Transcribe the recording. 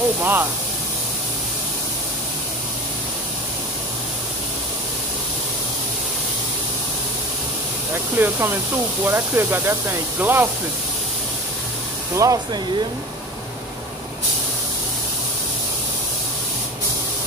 Oh my. That clear coming through, boy. That clear got that thing glossing. Glossing, you hear me?